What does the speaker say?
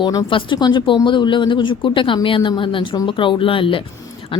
போனோம். ஃபஸ்ட்டு கொஞ்சம் போகும்போது உள்ளே வந்து கொஞ்சம் கூட்டம் கம்மியாக இருந்த மாதிரி இருந்துச்சு, ரொம்ப க்ரௌட்லாம் இல்லை.